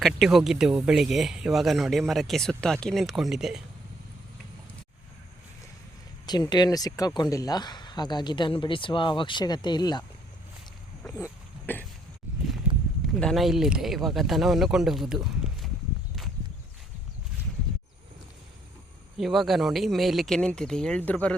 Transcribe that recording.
ಕಟ್ಟಿ ಹೋಗಿದ್ದೆವು ಬೆಳಿಗ್ಗೆ. ಇವಾಗ ನೋಡಿ ಮರಕ್ಕೆ ಸುತ್ತು ಹಾಕಿ ನಿಂತ್ಕೊಂಡಿದೆ. ಚಿಂಟುವನ್ನು ಸಿಕ್ಕಾಕೊಂಡಿಲ್ಲ, ಹಾಗಾಗಿ ಇದನ್ನು ಬಿಡಿಸುವ ಅವಶ್ಯಕತೆ ಇಲ್ಲ. ದನ ಇಲ್ಲಿದೆ, ಇವಾಗ ದನವನ್ನು ಕೊಂಡೋಗುದು. ಇವಾಗ ನೋಡಿ ಮೇಲಕ್ಕೆ ನಿಂತಿದೆ, ಎಳೆದ್ರು.